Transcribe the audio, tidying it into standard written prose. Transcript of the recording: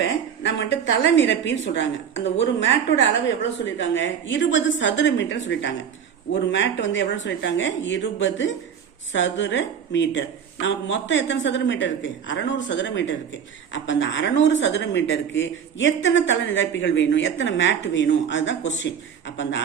நம்மகிட்ட தலை நிரப்பின்னு சொல்றாங்க. அந்த ஒரு மேட்டோட அளவு எவ்வளவு சொல்லிட்டாங்க? 20 சதுர மீட்டர்னு சொல்லிட்டாங்க. ஒரு மேட் வந்து எவ்வளவு சொல்லிட்டாங்க? 20 சதுர மீட்டர். நமக்கு மொத்தம் எத்தனை சதுர மீட்டர் இருக்கு? 600 சதுர மீட்டர் இருக்கு. அப்ப அந்த 600 சதுர மீட்டருக்கு எத்தனை தலை நிரப்பிகள் வேணும், எத்தனை மேட் வேணும், அதுதான் கொஸ்டின். அப்ப அந்த